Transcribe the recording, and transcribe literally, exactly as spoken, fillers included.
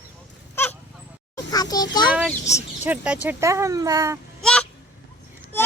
हा छोटा छोटा हंबा.